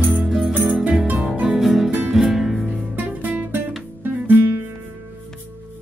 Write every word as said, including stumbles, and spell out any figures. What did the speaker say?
(no speech)